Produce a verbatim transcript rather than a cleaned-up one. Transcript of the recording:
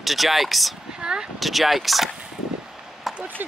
To Jake's. Huh? To Jake's. What's a